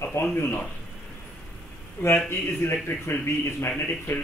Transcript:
Upon mu naught, where E is electric field, B is magnetic field,